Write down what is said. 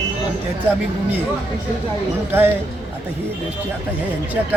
आणि त्याचं आम्ही ऋणी आहे. म्हणून काय आहे, आता ही गोष्टी आता ह्या यांच्या काय.